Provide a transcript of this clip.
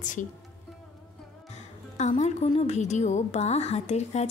আমার কোনো ভিডিও বা হাতের কাজ।